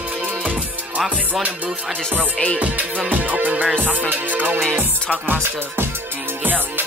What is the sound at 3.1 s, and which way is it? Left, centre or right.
Music, right.